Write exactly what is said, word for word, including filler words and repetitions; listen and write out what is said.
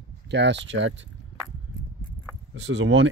Gas checked. This is a one.